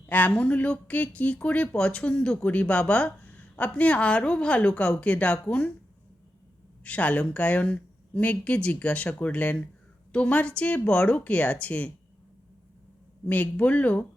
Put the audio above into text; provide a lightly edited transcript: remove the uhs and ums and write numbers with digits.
এমন লোককে কি করে পছন্দ করি বাবা? আপনি আরও ভালো কাউকে ডাকুন। সালঙ্কায়ন মেঘকে জিজ্ঞাসা করলেন, তোমার চেয়ে বড় কে আছে? মেঘ বলল,